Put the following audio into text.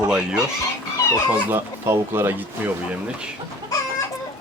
Kolay yiyor. Çok fazla tavuklara gitmiyor bu yemlik.